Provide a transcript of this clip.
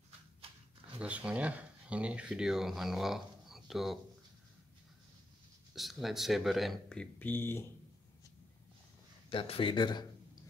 Halo semuanya, ini video manual untuk lightsaber MPP Darth Vader.